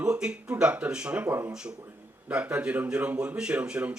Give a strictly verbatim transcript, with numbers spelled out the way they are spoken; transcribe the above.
একটু ডাক্তারের সঙ্গে পরামর্শ করে নিন। ডাক্তার যেরম যেরম বলবে সেরম সেরম।